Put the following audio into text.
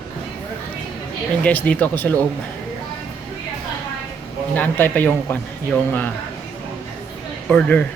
Ayun guys, dito ako sa loob. Inaantay pa yung order.